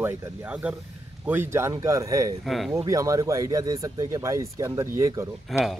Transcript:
कर लिया। अगर कोई जानकार है तो वो भी हमारे को आइडिया दे सकते हैं कि भाई इसके अंदर ये करो।